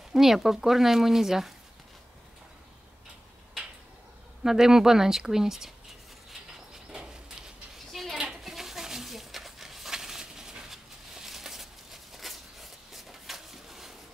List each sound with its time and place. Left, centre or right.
0.1 s speech: centre
4.4 s speech: centre
6.7 s bird: centre
7.9 s a sound: centre